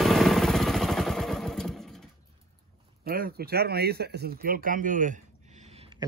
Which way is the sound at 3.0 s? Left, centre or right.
Right.